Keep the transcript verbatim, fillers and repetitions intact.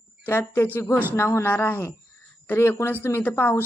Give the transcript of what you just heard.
त्यात त्याची घोषणा होणार आहे. तर एकूणच तुम्ही इथं पाहू.